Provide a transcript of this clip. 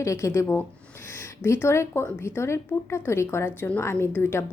রেখে দেব। ভিতরের পুরটা তৈরি করার জন্য আমি দুইটা।